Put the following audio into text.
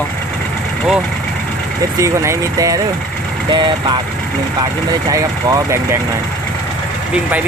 โอ้ FC คนไหนมีแต่เด้อแต่ปากหนึ่งปากที่ไม่ได้ใช้ครับขอแบ่งๆหน่อย วิ่งไป